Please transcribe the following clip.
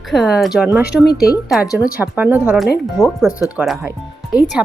জন্মাষ্টমীতেই তার জন্য 56 ধরনের ভোগ প্রস্তুত করা হয়। এই